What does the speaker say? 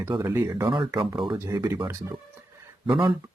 ಅದರಲ್ಲಿ Donald Trump ರವರು ಜಯಭೇರಿ ಬಾರಿಸಿದರು. Donald.